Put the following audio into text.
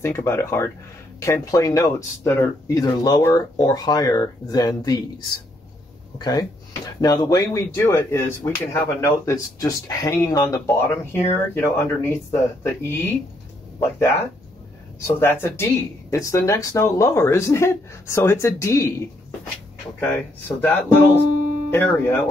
Think about it hard, can play notes that are either lower or higher than these. Okay? Now the way we do it is we can have a note that's just hanging on the bottom here, you know, underneath the E, like that. So that's a D. It's the next note lower, isn't it? So it's a D. Okay, so that little area